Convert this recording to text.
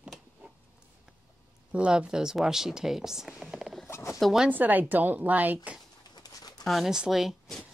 Love those washi tapes. The ones that I don't like, honestly,